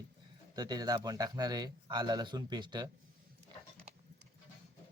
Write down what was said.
तर त्याच्यात आपण टाकणार आहे आला लसूण पेस्ट.